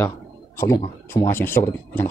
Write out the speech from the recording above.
好用啊，触摸啊显示效果都非常的。